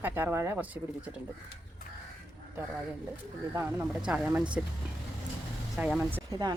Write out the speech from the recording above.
കറ്റാർവാഴ കുറച്ച് പിടിപ്പിച്ചിട്ടുണ്ട്. കറ്റാർവാഴയുണ്ട്. പിന്നെ ഇതാണ് നമ്മുടെ ചായ മനസ്സിൽ ഇതാണ്.